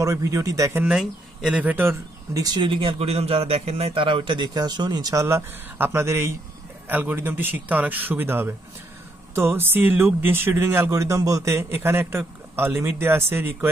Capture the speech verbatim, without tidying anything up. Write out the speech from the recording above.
ওই ভিডিওটি দেখেন নাই, elevator disk scheduling algorithm যারা দেখেন নাই তারা ওইটা দেখে আসুন, ইনশাআল্লাহ আপনাদের এই অ্যালগোরিদমটি শিখতে অনেক সুবিধা হবে। তো C look disk scheduling algorithm বলতে এখানে একটা লিমিট দেওয়া আছে। রিকোয়েস্ট।